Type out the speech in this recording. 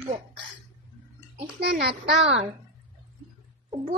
Book. It's not at all.